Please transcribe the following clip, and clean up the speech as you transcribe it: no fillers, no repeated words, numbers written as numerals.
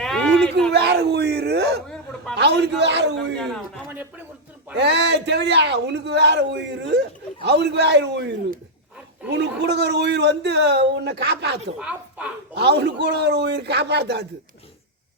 உனக்கு வேற உயிர், அவனுக்கு வேற உயிர். அவன் எப்படி கொடுத்திருப்பான்? ஏய் தேவடியா, உனக்கு வேற உயிர், அவனுக்கு வேற உயிர். உனக்கு கொடுக்குற உயிர் வந்து உன்னை காப்பாத்தும், அவனுக்கு கொடுக்குற உயிர் காப்பாத்தாது.